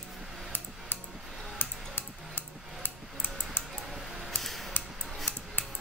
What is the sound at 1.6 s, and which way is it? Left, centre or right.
Music, left.